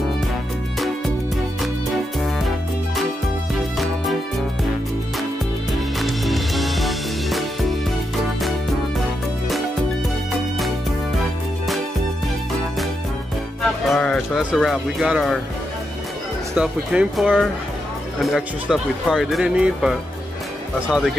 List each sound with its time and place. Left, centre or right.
3.5 s music: centre
5.7 s music: centre
13.8 s speech: centre
16.5 s speech: centre